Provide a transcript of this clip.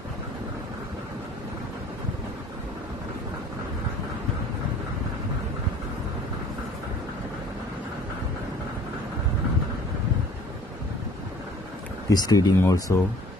This reading also.